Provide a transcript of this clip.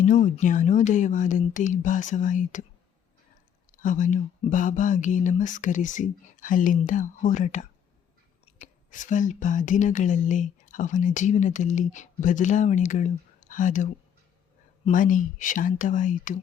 ಏನೋ ಜ್ಞಾನೋದಯವಾದಂತೆ ಭಾಸವಾಯಿತು. ಅವನು ಬಾಬಾಗೆ ನಮಸ್ಕರಿಸಿ ಅಲ್ಲಿಂದ ಹೊರಟ. ಸ್ವಲ್ಪ ದಿನಗಳಲ್ಲೇ ಅವನ ಜೀವನದಲ್ಲಿ ಬದಲಾವಣೆಗಳು ಆದವು. ಮನೆ ಶಾಂತವಾಯಿತು.